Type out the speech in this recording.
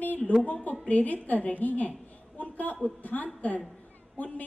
में लोगों को प्रेरित कर रही हैं, उनका उत्थान कर उनमें।